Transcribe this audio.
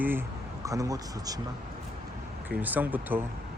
가는 것도 좋지만 그 일상부터.